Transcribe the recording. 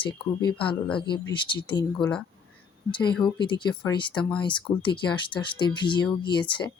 খুবই ভালো লাগে বৃষ্টির দিনগুলা। যাই হোক, এদিকে ফারিস্তা মা স্কুল থেকে আসতে আসতে ভিজেও গিয়েছে।